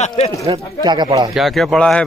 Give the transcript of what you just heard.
इसमें क्या क्या पड़ा है? क्या क्या पड़ा है?